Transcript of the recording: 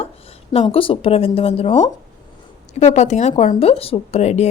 நமக்கு சூப்பராக வெந்து வந்துடும். இப்போ பார்த்திங்கன்னா குழம்பு சூப்பராக ரெடி.